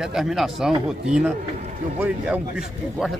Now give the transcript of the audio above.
Determinação, rotina. E o boi é um bicho que gosta.